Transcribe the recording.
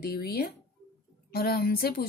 दी हुई है और हमसे पूछ।